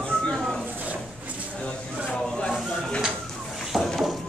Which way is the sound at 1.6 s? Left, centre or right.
Centre.